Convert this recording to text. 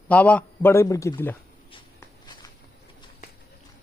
ബാബാ ഇവിടെ പിടിക്കത്തില്ല.